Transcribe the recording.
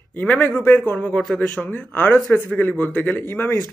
ইমামি গ্রুপের কর্মকর্তাদের সঙ্গে, আরও স্পেসিফিক্যালি বলতে গেলে ইমামি ইস্ট।